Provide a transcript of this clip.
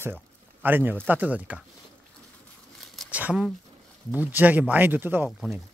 아랫역을 따뜻하니까 참 무지하게 많이도 뜯어갖고 보내고.